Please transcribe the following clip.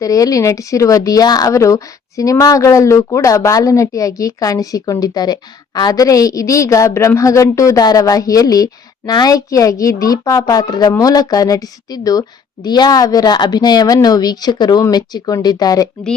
ತೆರೆಯಲ್ಲಿ ನಟಿಸಿರುವ ದಿಯಾ ಅವರು ಸಿನಿಮಾಗಳಲ್ಲೂ ಕೂಡ ಬಾಲನಟಿಯಾಗಿ ಕಾಣಿಸಿಕೊಂಡಿದ್ದಾರೆ. ಆದರೆ ಇದೀಗ ಬ್ರಹ್ಮಗಂಟು ಧಾರಾವಾಹಿಯಲ್ಲಿ ನಾಯಕಿಯಾಗಿ ದೀಪಾ ಪಾತ್ರದ ಮೂಲಕ ನಟಿಸುತ್ತಿದ್ದು, ದಿಯಾ ಅವರ ಅಭಿನಯವನ್ನು ವೀಕ್ಷಕರು ಮೆಚ್ಚಿಕೊಂಡಿದ್ದಾರೆ.